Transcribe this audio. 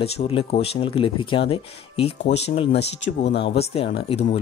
തലച്ചോറിലെ കോശങ്ങൾക്ക് ലഭിക്കാതെ ഈ കോശങ്ങൾ നശിച്ചു പോകുന്ന അവസ്ഥയാണ് ഇതുമൂലം.